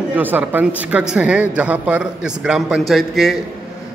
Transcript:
जो सरपंच कक्ष हैं, जहां पर इस ग्राम पंचायत के